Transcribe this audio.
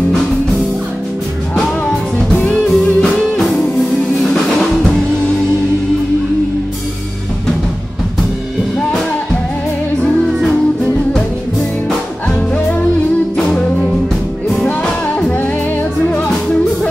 I want to be. If I asked you to do anything, I know you'd do it. If I had to walk through.